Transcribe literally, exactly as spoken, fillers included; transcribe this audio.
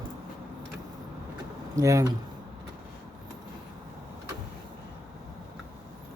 Yan.